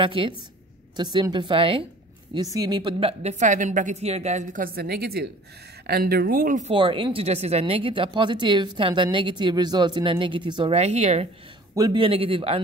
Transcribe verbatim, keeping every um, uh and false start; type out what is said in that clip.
Brackets to simplify. You see me put the five in bracket here, guys, because it's a negative. And the rule for integers is a negative, a positive times a negative results in a negative. So right here will be a negative. And